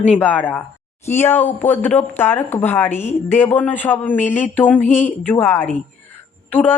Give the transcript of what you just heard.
নিবারা। কিয়া উপদ্রব তারক ভারী, দেবন সব মিলি তুমহি জুহারি। তুরত।